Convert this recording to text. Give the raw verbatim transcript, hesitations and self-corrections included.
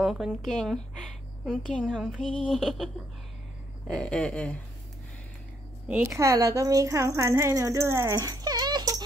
คนเก่ง คนเก่งของพี่ เออเออเออ นี่ค่ะเราก็มีของขวัญให้หนูด้วย